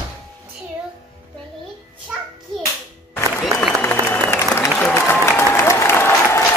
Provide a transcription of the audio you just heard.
2, 3, Chucky. Very good. Now show the chocolate.